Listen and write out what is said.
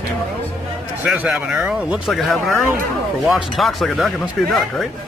It says habanero. It looks like a habanero. If it walks and talks like a duck, it must be a duck, right?